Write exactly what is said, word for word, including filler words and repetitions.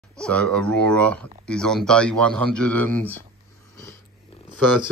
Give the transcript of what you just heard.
So Aurora is on day one hundred and thirteen.